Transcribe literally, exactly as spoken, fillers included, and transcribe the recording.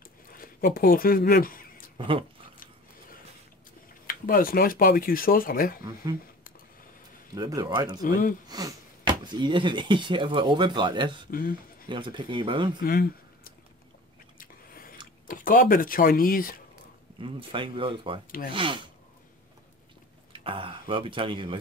Got portions, rib. But it's nice barbecue sauce on it. Mm-hmm. The ribs are alright, that's Mm. It's easy, it's easy for all ribs like this. Mm. You don't have to pick any bones. Mm. It's got a bit of Chinese. Mm, it's fine, we all this way. Yeah. Ah, well, be Chinese in most.